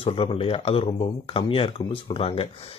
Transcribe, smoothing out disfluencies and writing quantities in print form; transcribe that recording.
சொல்கிறோம் இல்லையா, அது ரொம்பவும் கம்மியாக இருக்கும்னு சொல்கிறாங்க.